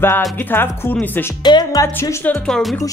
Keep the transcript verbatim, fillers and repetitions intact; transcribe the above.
و دیگه طرف کور نیستش، اینقدر چش داره تو رو می‌کشه.